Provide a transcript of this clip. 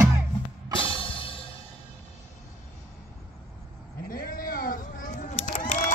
And there they are.